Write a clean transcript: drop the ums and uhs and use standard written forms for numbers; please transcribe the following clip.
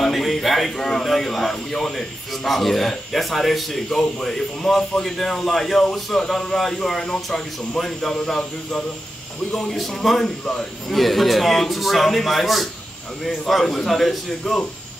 We ain't faking with nothing, like, we on that, you feel me? Yeah. That's how that shit go. But if a motherfucker down like, yo, what's up, da da da, you already know I'm trying to get some money, da da da, this, da da. We gonna get some money, like, yeah. We real niggas first. I mean, like, that's how that shit go.